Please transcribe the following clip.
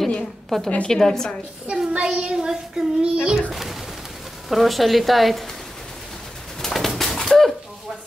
Потом кидаться. Проша летает.